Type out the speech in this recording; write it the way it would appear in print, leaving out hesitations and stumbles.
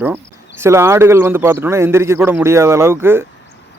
சில ஆடுகள் வந்து பார்த்துட்டோம்னா எந்திரிக்க கூட முடியாத அளவுக்கு.